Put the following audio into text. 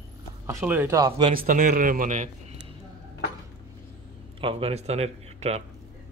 আসলে এটা আফগানিস্তানের, মানে আফগানিস্তানের একটা।